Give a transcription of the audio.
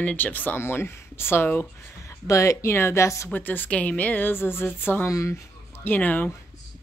Of someone. So, but, you know, that's what this game is it's, you know,